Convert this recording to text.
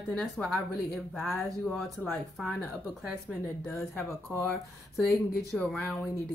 And that's why I really advise you all to like find an upperclassman that does have a car so they can get you around when you need to.